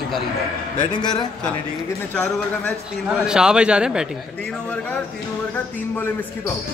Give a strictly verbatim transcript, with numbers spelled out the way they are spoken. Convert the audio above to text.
Batting कर रहे हैं, चलिए ठीक है। कितने चार ओवर का मैच, तीन बॉल। शाह भाई जा रहे हैं बैटिंग। तीन ओवर का, तीन ओवर का, तीन बॉलें मिस की तो आउट।